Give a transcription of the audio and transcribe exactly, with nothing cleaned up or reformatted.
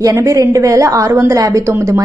ఎనభై రెండు వేల ఆరు వందల యాభై తొమ్మిది.